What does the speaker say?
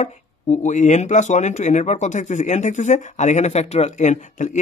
N plus one into N এর পাওয়ার কত থাকতেছে? এন থাকতেছে, আর এখানে ফ্যাক্টোরিয়াল এন। তাহলে।